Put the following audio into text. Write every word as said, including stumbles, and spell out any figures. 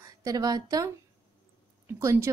తర్వాత కొంచెం.